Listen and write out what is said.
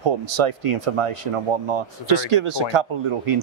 Important safety information and whatnot. Just give us a couple of little hints.